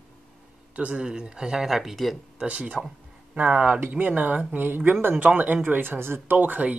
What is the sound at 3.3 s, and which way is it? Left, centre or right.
Speech, right.